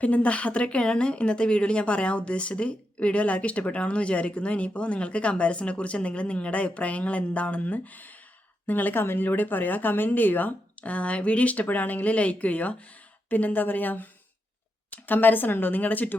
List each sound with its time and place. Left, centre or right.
0.0 s speech: left
10.8 s speech: left
11.5 s speech: left